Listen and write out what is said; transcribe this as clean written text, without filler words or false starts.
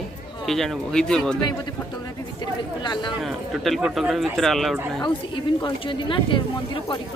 କିଏ ଜାଣିବ, ହେଇଥିବ ବୋଧେ। ସେଥିପାଇଁ ବୋଧେ ଫଟୋଗ୍ରାଫି ଭିତରେ ବିଲକୁଲ ଆଲାଉ। ହଁ, ଟୋଟାଲ ଫଟୋଗ୍ରାଫି ଭିତରେ ଆଲାଉଡ୍ ନାହିଁ। ଆଉ ଇଭିନ୍ କହିଛନ୍ତି ନା ଯେ ମନ୍ଦିର।